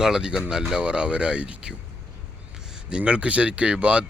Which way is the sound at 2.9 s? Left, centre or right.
Right.